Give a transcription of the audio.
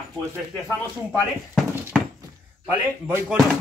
Pues despiezamos un palé, ¿vale? Voy con los